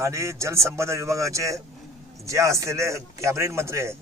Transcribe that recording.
आणि जलसंपदा विभागाचे जे असलेले कॅबिनेट मंत्री.